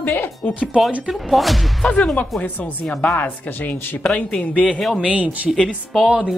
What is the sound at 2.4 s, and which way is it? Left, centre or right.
Speech, left.